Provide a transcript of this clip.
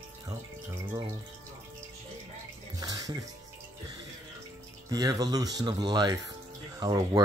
Oh, there it goes. The evolution of life, how it works.